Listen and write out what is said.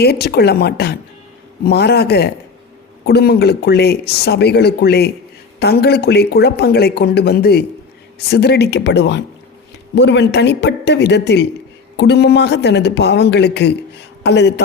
ஏற்றுக்கொள்ள மாட்டான். மாறாக குடும்பங்களுக்குள்ளே, சபைகளுக்குள்ளே, தங்களுக்குள்ளே குழப்பங்களை கொண்டு வந்து சிதறடிக்கப்படுவான். ஒருவன் தனிப்பட்ட விதத்தில் குடும்பமாக தனது பாவங்களுக்கு அல்லது